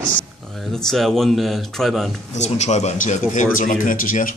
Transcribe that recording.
That's one tri-band. That's one tri-band, yeah. The cables are not connected yet.